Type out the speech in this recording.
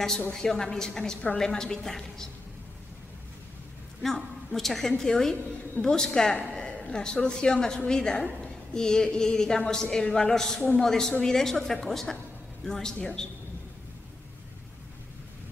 Solución a mis problemas vitales. No, mucha gente hoy busca la solución a su vida y, digamos, el valor sumo de su vida es otra cosa, no es Dios.